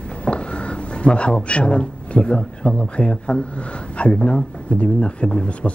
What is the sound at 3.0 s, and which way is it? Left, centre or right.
Speech, left.